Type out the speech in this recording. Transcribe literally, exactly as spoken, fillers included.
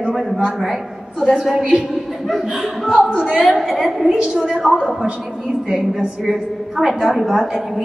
Know where to run, right? So that's when we talk to them and then really show them all the opportunities that if you're serious, come and dive with us and you.